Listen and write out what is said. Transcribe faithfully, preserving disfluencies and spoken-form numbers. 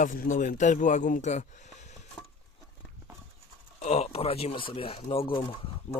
W nowym też była gumka. O, poradzimy sobie nogą.